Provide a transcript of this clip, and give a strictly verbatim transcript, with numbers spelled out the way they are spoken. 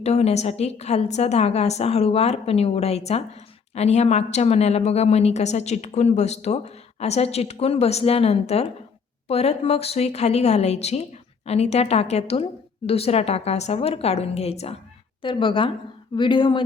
होण्यासाठी खालचा धागा असा हळूवारपणे ओढायचा आणि ह्या मागच्या मण्याला बघा मणी कसा चिटकून बसतो. असा चिटकून बसल्यानंतर परत मग सुई खाली घालायची आणि त्या टाक्यातून दुसरा टाका असा वर काढून घ्यायचा. तर बघा व्हिडिओमध्ये.